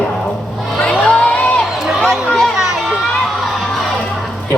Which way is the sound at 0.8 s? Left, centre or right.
Left.